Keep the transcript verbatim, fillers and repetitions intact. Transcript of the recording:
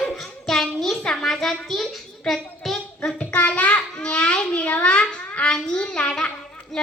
त्यांनी समाजातील प्रत्येक घटकाला न्याय मिळावा आणि लढा.